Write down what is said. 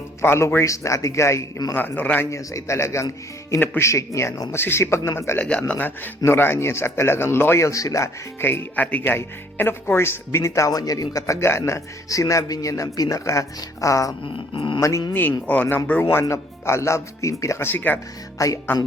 Followers na Ate Guy, yung mga Noranians ay talagang inappreciate niya. No? Masisipag naman talaga ang mga Noranians at talagang loyal sila kay Ate Guy. And of course, binitawan niya rin yung kataga na sinabi niya ng pinaka maningning o number one na love team, pinakasikat ay ang